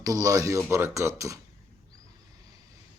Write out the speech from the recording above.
വറഹ്മത്തുള്ളാഹി വബറകാതുഹു.